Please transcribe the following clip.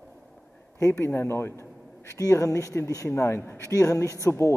Heb ihn erneut. Stiere nicht in dich hinein, stiere nicht zu Boden.